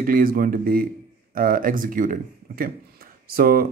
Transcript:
Is going to be executed. Okay, so